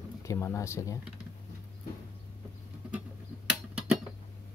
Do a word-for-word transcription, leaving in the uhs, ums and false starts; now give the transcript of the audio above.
Gimana hasilnya.